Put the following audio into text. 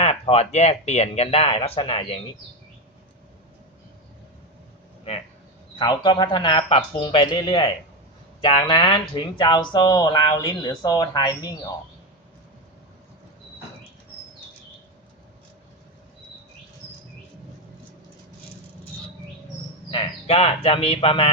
ารถถอดแยกเปลี่ยนกันได้ลักษณะอย่างนี้ นะเขาก็พัฒนาปรับปรุงไปเรื่อยๆ จากนั้นถึงจะเอาโซ่ราวลิ้นหรือโซ่ timing ออก ก็จะมีประมาณ